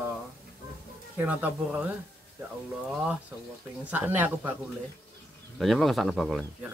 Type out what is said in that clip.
Sing Notopuro ya Allah, semua pengen sakne aku bakule. Lah nyapa ngesakno bakule? Ya.